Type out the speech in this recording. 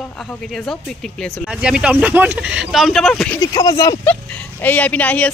আহক, এতিয়া যাওঁ পিকনিক প্লেচলৈ। আজি আমি টমটমত পিকনিক খাব যাম। এই পিনে আহি আছে।